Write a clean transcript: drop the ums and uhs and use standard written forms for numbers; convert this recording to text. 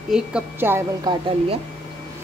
1 cup चावल का आटा लिया।